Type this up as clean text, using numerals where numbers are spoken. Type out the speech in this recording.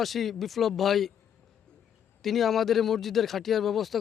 বিপ্লব ভাই, তিনি আমাদের মসজিদের খাটিয়ার ব্যবস্থা।